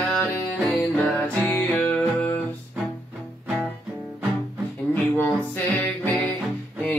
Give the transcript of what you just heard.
Drowning in my tears, and you won't save me.